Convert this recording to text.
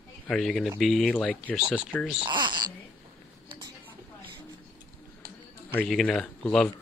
Are you going to be like your sisters? Are you going to love